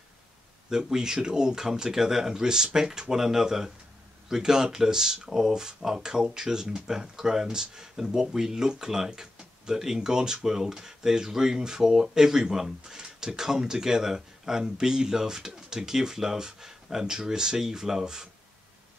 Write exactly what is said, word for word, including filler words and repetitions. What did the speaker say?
That we should all come together and respect one another, regardless of our cultures and backgrounds and what we look like. That in God's world there's room for everyone to come together and be loved, to give love and to receive love.